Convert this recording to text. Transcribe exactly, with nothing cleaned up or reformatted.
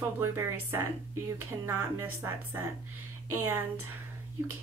Blueberry scent. You cannot miss that scent. And you can't.